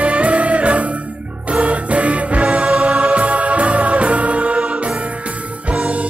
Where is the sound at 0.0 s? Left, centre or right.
Right.